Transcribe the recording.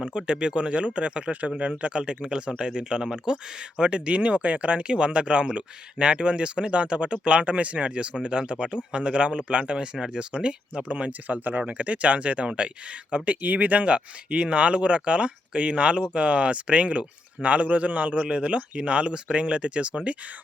మనకు టెబికోనజోల్, ట్రైఫాక్లోస్ట్రోబిన్ రెండు రకాల టెక్నికల్స్ ఉంటాయి దీంట్లోనే మనకు. కాబట్టి దీన్ని ఒక ఎకరానికి 100 గ్రాములు నాటివన్ తీసుకొని దాంతోపాటు ప్లాంటమైసిన్ యాడ్ చేసుకోండి. దాంతోపాటు 100 గ్రాములు ప్లాంటమైసిన్ యాడ్ చేసుకోండి. అప్పుడు మంచి ఫలితాలు రావడానికి అయితే ఛాన్స్ అయితే ఉంటాయి. కాబట్టి ఈ విధంగా ఈ 4 రకాల ఈ 4 స్ప్రేయింగ్లు 4 రోజులు 4 రోజులు ఏదో ఈ 4 స్ప్రేయింగ్లు అయితే చేసుకోండి.